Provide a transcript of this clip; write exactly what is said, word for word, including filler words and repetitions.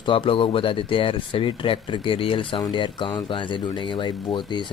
तो आप लोगों को बता देते हैं यार सभी ट्रैक्टर के रियल साउंड यार कहाँ कहाँ से ढूंढेंगे भाई, बहुत ही।